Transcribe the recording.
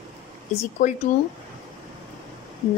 Is equal to